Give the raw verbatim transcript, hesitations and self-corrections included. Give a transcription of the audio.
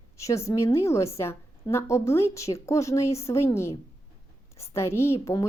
Що змінилося на обличчі кожної свині. Старі,